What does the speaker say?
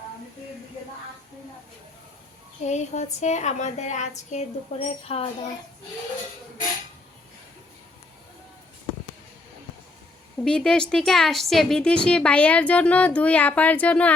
এই হচ্ছে আমাদের আজকে দুপুরের খাওয়া দাওয়া। বিদেশ থেকে আসছে বিদেশি ভাইয়ার জন্য, দুই আপার জন্য।